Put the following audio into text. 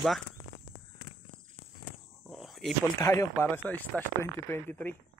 Ba? Oh, ipon tayo para sa Stash 2023.